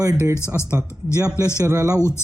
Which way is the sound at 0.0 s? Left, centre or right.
Right.